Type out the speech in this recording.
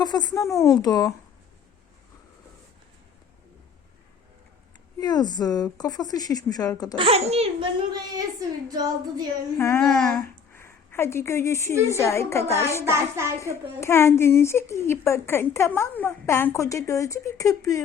Kafasına ne oldu? Yazık. Kafası şişmiş arkadaşlar. Anne ben oraya sürücü oldu diyorum. Ha. Hadi görüşürüz arkadaşlar. Arkadaşlar. Kendinize iyi bakın, tamam mı? Ben koca gözlü bir köpeğim.